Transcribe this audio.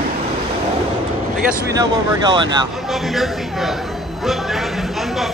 I guess we know where we're going now. Unbuckle your seatbelt. Look down and unbuckle.